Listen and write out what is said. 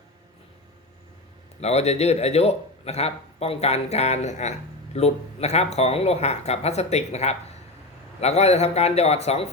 เราก็จะยืดอายุนะครับ ป้องกันการ หลุดนะครับของโลหะกับพลาสติกนะครับ เราก็จะทำการหยอด2